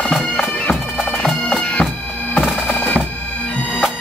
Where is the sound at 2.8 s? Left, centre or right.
Left.